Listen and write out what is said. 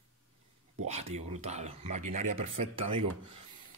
Buah, tío, brutal. Maquinaria perfecta, amigo.